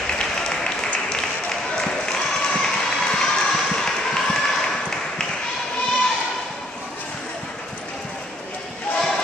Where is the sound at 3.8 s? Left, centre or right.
Centre.